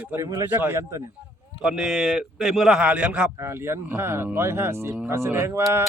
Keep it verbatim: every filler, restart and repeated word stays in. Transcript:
ได้มือละจักเหรียญตัวนี้ ตอนนี้ได้มือละหาเหรียญครับ ห้าเหรียญห้าร้อยห้าสิบแสดงว่า